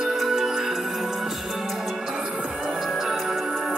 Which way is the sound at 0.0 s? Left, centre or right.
Centre.